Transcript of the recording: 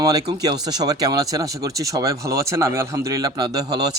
আসসালামু আলাইকুম, কি অবস্থা সবার, কেমন আছেন? আশা করছি সবাই ভালো আছেন। আমি আলহামদুলিল্লাহ আপনাদের ভালো আছি।